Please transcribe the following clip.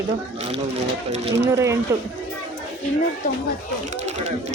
ಇದು? 435. 208. 290.